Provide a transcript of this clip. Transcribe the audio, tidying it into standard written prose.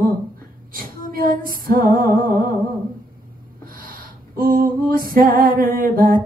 주면서 우산을 받.